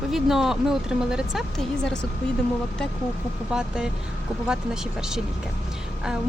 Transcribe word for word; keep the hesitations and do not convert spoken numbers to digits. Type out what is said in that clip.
Відповідно, ми отримали рецепти і зараз от поїдемо в аптеку купувати, купувати наші перші ліки. Е,